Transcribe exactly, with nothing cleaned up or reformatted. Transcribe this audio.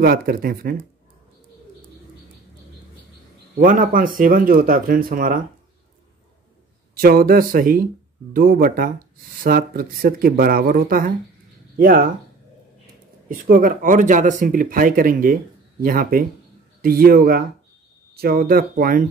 बात करते हैं friend, one upon seven जो होता है फ्रेंड्स हमारा चौदह सही दो बटा सात प्रतिशत के बराबर होता है। या इसको अगर और ज़्यादा सिंप्लीफाई करेंगे यहाँ पे तो ये होगा चौदह पॉइंट।